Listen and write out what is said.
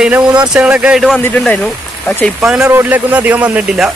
കഴിഞ്ഞ 3 വർഷങ്ങളൊക്കെ ആയിട്ട് വന്നിട്ടുണ്ടായിരുന്നു. പക്ഷെ ഇപ്പൊ അങ്ങനെ റോഡിലേക്കൊന്നും അധികം വന്നിട്ടില്ല.